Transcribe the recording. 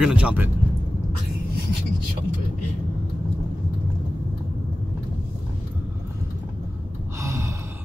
Gonna jump it. Jump it.